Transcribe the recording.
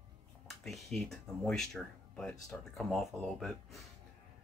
The heat, the moisture, but it's starting to come off a little bit.